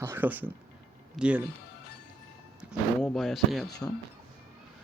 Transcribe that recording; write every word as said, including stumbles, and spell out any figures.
Kalkılsın diyelim. Oo, bayağı şey geldi şu an.